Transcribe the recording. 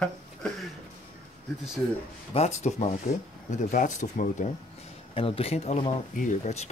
Dit is waterstof maken met een waterstofmotor. En dat begint allemaal hier bij het